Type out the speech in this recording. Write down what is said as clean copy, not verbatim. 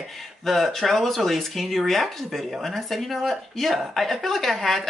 The trailer was released, can you do a reaction video? And I said, you know what? Yeah, I feel like I had.